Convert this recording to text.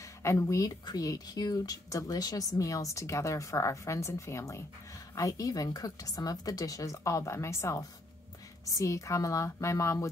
And we'd create huge, delicious meals together for our friends and family. I even cooked some of the dishes all by myself. See, Kamala, my mom would